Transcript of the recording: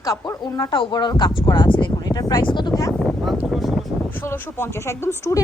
কাপড়, ওড়নাটা ওভারঅল কাজ করা আছে। দেখুন, এটার প্রাইস কত ভাইয়া? মাত্র 1650। 1650, একদম স্টুডেন্ট।